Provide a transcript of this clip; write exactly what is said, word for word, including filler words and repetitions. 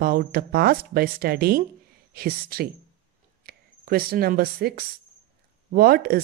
About the past by studying history. Question number six. What is